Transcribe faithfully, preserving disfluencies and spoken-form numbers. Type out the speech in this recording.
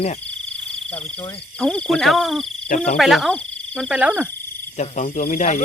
เนี่ย จับอีกตัวดิ เอาคุณเอาคุณมันไปแล้วเอามันไปแล้วเนอะ จับสองตัวไม่ได้